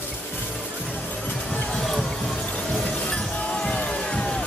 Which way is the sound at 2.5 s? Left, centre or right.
Left.